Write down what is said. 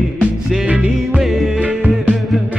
Anywhere.